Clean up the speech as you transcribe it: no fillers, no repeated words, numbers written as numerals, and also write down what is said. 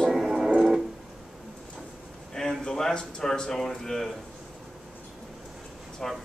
And the last guitarist I wanted to talk